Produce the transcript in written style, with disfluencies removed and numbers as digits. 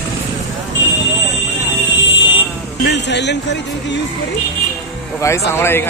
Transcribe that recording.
সাইলেন্সারই যদি ইউজ করি। তো গাইস আমরা এখানে।